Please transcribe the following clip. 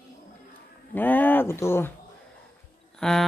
Nè, kuv tus